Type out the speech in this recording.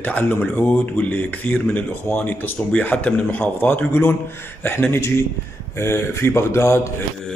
تعلم العود، واللي كثير من الإخوان يتصلون بي حتى من المحافظات ويقولون إحنا نجي في بغداد.